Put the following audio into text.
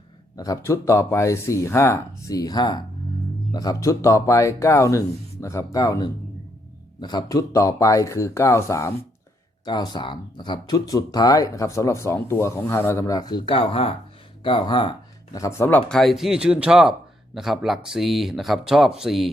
นะครับชุดต่อไป 4 5 4 5นะครับชุดต่อไป 91นะครับ91นะครับชุดต่อไปคือ 93 93นะครับชุดสุดท้ายนะครับสำหรับ 2 ตัวของฮานอยธรรมดาคือ 95 95นะครับสำหรับใครที่ชื่นชอบนะครับหลัก 4นะครับชอบ